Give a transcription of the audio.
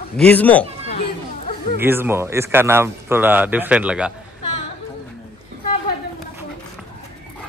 Gizmo, Gizmo, इसका नाम थोड़ा डिफरेंट लगा।